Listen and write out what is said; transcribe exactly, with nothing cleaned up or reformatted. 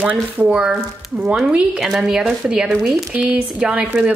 One for one week and then the other for the other week. These Yannick really